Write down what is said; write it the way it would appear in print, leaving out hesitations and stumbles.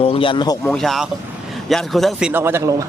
มงยัน6 โมงเช้า ยันคุณทักษิณออกมาจากโรงพยาบาล